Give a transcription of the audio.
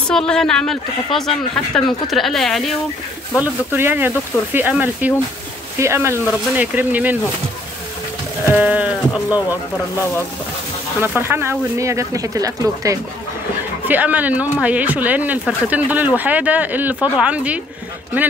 بس والله أنا عملت حفاظا حتى من كتر قلقي عليهم. بقول للدكتور يعني يا دكتور في أمل فيهم، في أمل ان ربنا يكرمني منهم. الله أكبر الله أكبر. أنا فرحانة قوي ان هي جت ناحية الأكل وبتاكل. في أمل ان هم هيعيشوا، لأن الفرختين دول الوحيدة اللي فاضوا عندي من.